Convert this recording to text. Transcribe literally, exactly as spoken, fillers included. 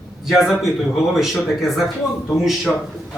Я запитую голови, що таке закон, тому що.